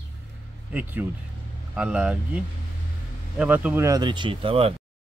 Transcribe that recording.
E chiudi, allarghi e ha fatto pure una treccetta, guarda.